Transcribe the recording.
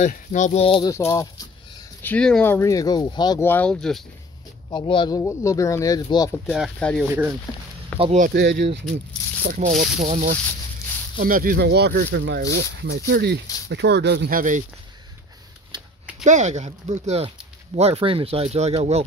And I'll blow all this off. She didn't want me to go hog wild. Just I'll blow out a little bit around the edges, blow off the back patio here, and I'll blow out the edges and suck them all up with the lawnmower. I'm gonna have to use my walker because my Toro doesn't have a bag. I put the wire frame inside, so I got to weld.